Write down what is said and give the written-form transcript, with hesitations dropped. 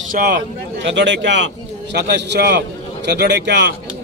14 টাকা, 2700, 14 টাকা।